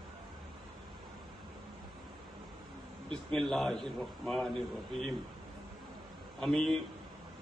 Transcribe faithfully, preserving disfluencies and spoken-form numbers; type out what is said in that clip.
বিসমিল্লাহির রহমানির রহিম। আমি।